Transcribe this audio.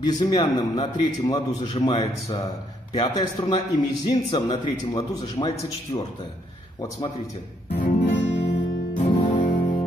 Безымянным на третьем ладу зажимается пятая струна, и мизинцем на третьем ладу зажимается четвертая. Вот смотрите.